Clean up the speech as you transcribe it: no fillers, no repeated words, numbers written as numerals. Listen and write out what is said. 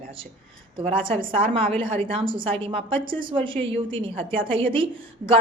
છે. તો વરાછા વિસ્તારમાં આવેલ હરિધામ સોસાયટીમાં 25 વર્ષીય યુવતીની હત્યા થઈ હતી.